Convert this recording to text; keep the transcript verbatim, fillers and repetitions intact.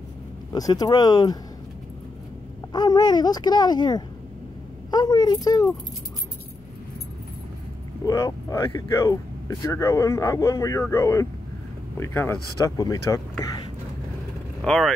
Let's hit the road. I'm ready. Let's get out of here. I'm ready too. Well, I could go. If you're going, I'm going where you're going. Well, you're kind of stuck with me, Tuck. All right.